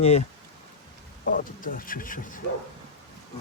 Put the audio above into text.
О, тут так, чуть-чуть.